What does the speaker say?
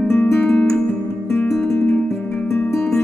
(no speech)